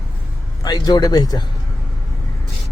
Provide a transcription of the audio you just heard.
આઈ જોડે બેસી જા.